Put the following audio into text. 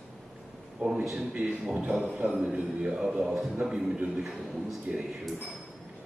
Onun için bir Muhtarlıklar Müdürlüğü adı altında bir müdürlük kurmamız gerekiyor.